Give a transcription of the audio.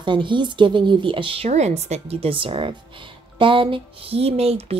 And he's giving you the assurance that you deserve, then he may be